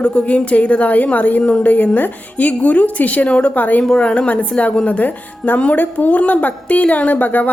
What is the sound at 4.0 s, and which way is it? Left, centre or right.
A woman's voice, left.